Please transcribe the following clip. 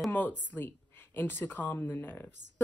Promote sleep and to calm the nerves.